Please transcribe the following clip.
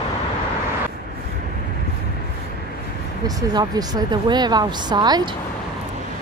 This is obviously the warehouse side.